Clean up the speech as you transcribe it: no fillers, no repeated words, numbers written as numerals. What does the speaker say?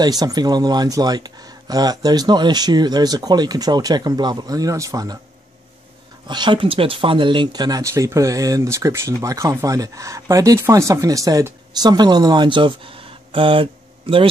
Say something along the lines like, there is not an issue, there is a quality control check and blah, blah. You know, let's find that. I was hoping to be able to find the link and actually put it in the description, but I can't find it. But I did find something that said something along the lines of, there is